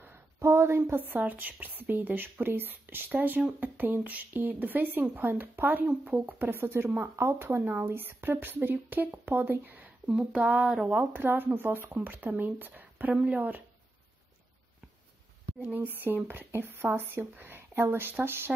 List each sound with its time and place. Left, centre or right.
0.4 s a woman's voice: right; by 13.6 s centre
15.6 s a woman's voice: right